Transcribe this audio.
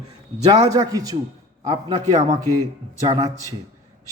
যা যা কিছু আপনাকে আমাকে জানাচ্ছে।